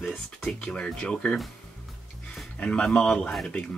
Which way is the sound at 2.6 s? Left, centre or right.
Centre.